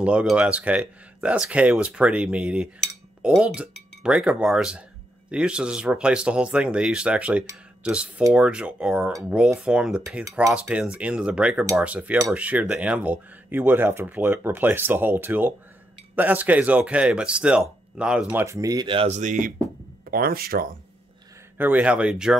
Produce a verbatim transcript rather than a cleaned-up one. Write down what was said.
Logo S K. The S K was pretty meaty. Old breaker bars, they used to just replace the whole thing. They used to actually just forge or roll form the cross pins into the breaker bar. So if you ever sheared the anvil, you would have to replace the whole tool. The S K is okay, but still not as much meat as the Armstrong. Here we have a German